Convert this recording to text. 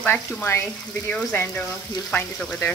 Back to my videos and you'll find it over there.